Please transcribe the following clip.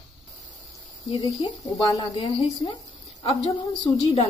ये देखिए उबाल आ गया है इसमें। अब जब हम सूजी डालेंगे।